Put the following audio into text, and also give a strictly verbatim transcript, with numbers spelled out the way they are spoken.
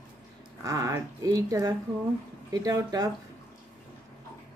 আর এইটা দেখো, এটাও টাফ।